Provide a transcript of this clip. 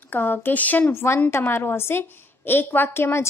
Question 1 તમારો હશે. એક વાક્યમાં.